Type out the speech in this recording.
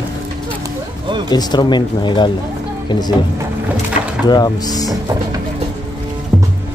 Instrument na higala. Kini siya. Drums.